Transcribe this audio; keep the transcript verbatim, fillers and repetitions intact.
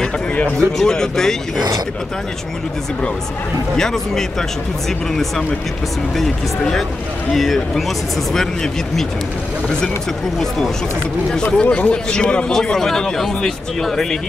До людей і вивчити питання, чому люди зібралися. Я розумію так, що тут зібрані саме підписи людей, які стоять, і виноситься звернення від мітингу. Резолюція круглого столу. Що це за круглий стол? Вчора було проведено круглий стіл релігійних.